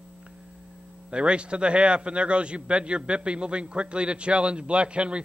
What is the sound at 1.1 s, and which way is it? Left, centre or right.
A man's voice, right.